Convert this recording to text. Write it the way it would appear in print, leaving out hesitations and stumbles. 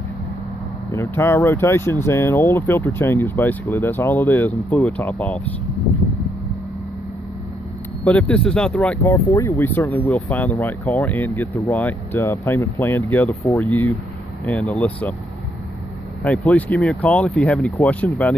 You know, tire rotations and oil and filter changes, basically. That's all it is, and fluid top-offs. But if this is not the right car for you, we certainly will find the right car and get the right payment plan together for you and Alyssa. Hey, please give me a call if you have any questions about